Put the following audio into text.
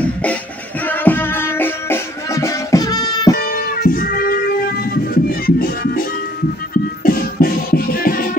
(no speech)